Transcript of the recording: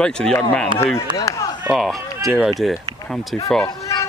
Straight to the young man who, oh dear, oh dear, pound too far.